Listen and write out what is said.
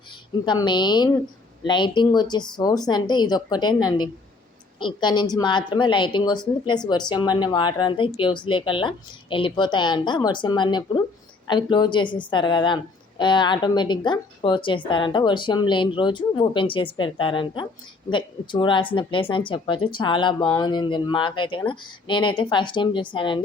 ఇంకా main lighting వచ్చే source అంటే ఇది ఒక్కటేనండి. ఇక్కడ నుంచి మాత్రమే లైటింగ్ వస్తుంది. ప్లస్ వర్షం పడిన వాటర్ అంతా ఈ కేవ్స్ లేకల్లా వెళ్ళిపోతాయంట. వర్షం పడినప్పుడు అవి క్లోజ్ చేసేస్తారు కదా, ఆటోమేటిక్గా క్లోజ్ చేస్తారంట. వర్షం లేని రోజు ఓపెన్ చేసి పెడతారంట. ఇంకా చూడాల్సిన ప్లేస్ అని చెప్పొచ్చు. చాలా బాగుంది. మాకైతే కనుక నేనైతే ఫస్ట్ టైం చూశానండి.